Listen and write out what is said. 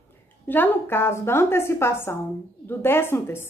Já no caso da antecipação do 13º,